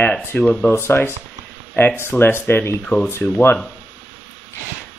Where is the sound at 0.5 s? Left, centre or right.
Left.